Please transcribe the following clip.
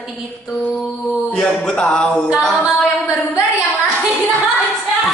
Itu. Iya, gue tahu. Kalau mau yang bubar-bubar yang lain aja.